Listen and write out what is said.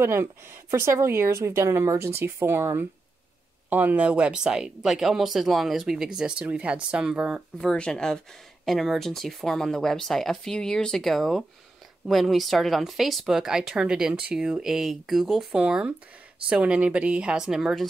For several years, we've done an emergency form on the website. Like almost as long as we've existed, we've had some version of an emergency form on the website. A few years ago, when we started on Facebook, I turned it into a Google form. So when anybody has an emergency